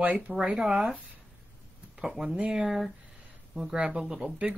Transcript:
Wipe right off. Put one there. We'll grab a little bigger.